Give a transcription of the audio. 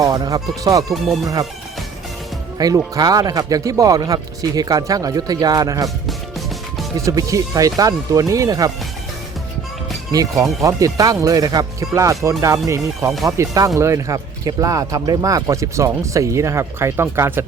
นะครับ ทุกซอกทุกมุมนะครับ ให้ลูกค้านะครับ อย่างที่บอกนะครับ CK การช่างอยุธยานะครับ มิตซูบิชิไททันตัวนี้นะครับ มีของพร้อมติดตั้งเลยนะครับ Kevlar โทนดำนี่มีของพร้อมติดตั้งเลยนะครับ Kevlar ทำได้มากกว่า 12 สีนะครับ ใครต้องการส